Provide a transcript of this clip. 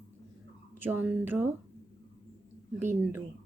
Chandrabindu.